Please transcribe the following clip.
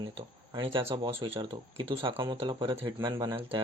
येतो आणि त्याचा बॉस विचारतो की तू साकामोतोला परत हिटमॅन बनायला तयार.